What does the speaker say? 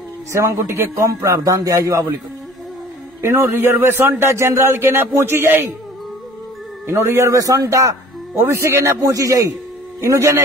ସେମାନଙ୍କୁ ଟିକେ କମ୍ ପ୍ରାବଧାନ ଦିଆଯିବା ବୋଲିକରି। ଇନୁ ରିଜର୍ଭେସନଟା ଜେନେରାଲ କେ ନା ପହଞ୍ଚି ଯାଇ, ଇନୁ ରିଜର୍ଭେସନଟା ଓବିସି କେ ନା ପହଞ୍ଚି ଯାଇ, ଇନୁ ଯେନ୍।